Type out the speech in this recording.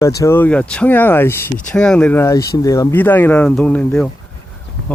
저기가 청양 IC, 청양 내리는 IC인데, 미당이라는 동네인데요.